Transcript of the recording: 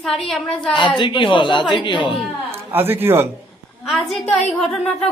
সারি আমরা যাই। আজি কি হ'ল? আজি কি হ'ল? আজি কি হ'ল? আজি তো এই ঘটনাটা।